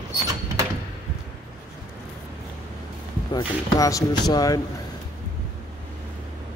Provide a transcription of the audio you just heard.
Back on the passenger side.